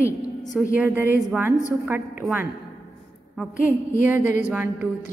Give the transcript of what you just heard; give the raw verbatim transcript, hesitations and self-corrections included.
So here there is one, so cut one. Okay, here there is one, two, three.